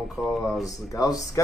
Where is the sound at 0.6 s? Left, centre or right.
Left.